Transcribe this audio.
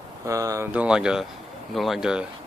Don't like the.